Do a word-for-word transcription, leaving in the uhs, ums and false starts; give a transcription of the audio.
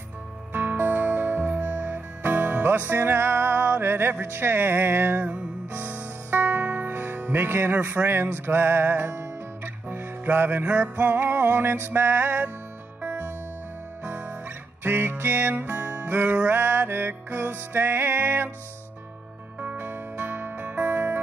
Busting out at every chance, making her friends glad, driving her opponents mad, taking the radical stance.